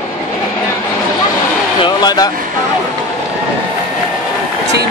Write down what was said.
You know, like that. Team.